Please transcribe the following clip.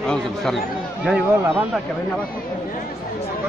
Vamos a empezarle. Ya llegó la banda que viene abajo.